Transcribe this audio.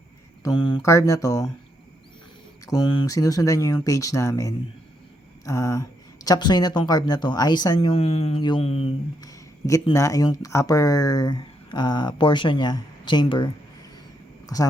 Itong carb na to, kung sinusundan nyo yung page namin, chopsuey na tong carb na to. Aisan yung gitna, yung upper portion niya, chamber. Kasama.